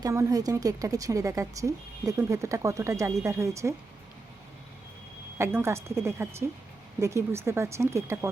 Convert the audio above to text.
কেমন হয়েছে আমি কেকটাকে ছিঁড়ে দেখাচ্ছি। দেখুন ভেতরটা কতটা জালিদার হয়েছে, একদম কাছ থেকে দেখাচ্ছি, দেখেই বুঝতে পারছেন কেকটা।